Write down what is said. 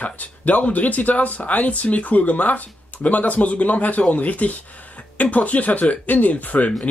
Darum dreht sich das, eigentlich ziemlich cool gemacht. Wenn man das mal so genommen hätte und richtig importiert hätte in den Film, in